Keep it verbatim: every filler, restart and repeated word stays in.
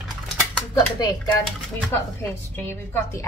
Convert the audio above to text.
We've got the bacon, we've got the pastry, we've got the